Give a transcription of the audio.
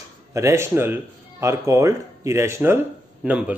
rational are called irrational numbers.